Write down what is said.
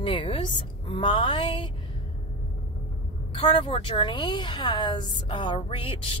News. My carnivore journey has reached